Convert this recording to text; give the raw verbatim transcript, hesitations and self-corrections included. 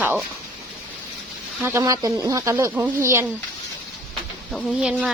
เขา หากะมาแต่หากะเลิกโรงเรียน เลิกโรงเรียนมา